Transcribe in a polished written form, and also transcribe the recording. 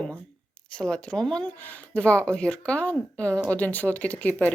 Салат Роман, два огірка, один солодкий такий перець.